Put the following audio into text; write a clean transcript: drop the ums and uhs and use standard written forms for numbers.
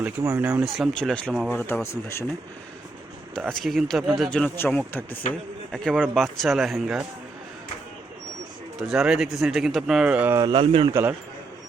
আলাইকুম, আমি নাইমুল ইসলাম চলে আসলাম আবারও তাবাসসুম ফ্যাশনে। তো আজকে কিন্তু আপনাদের জন্য চমক থাকতেছে একেবারে বাচ্চা লেহেঙ্গার। তো যারাই দেখতেছেন এটা কিন্তু আপনার লাল মেরুন কালার।